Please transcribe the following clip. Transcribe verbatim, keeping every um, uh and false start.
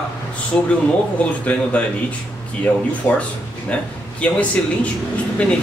Sobre o novo rolo de treino da Elite, que é o New Force, né? Que é um excelente custo-benefício.